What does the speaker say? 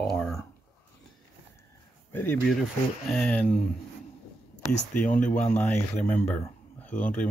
Very beautiful, and it's the only one I remember. I don't remember.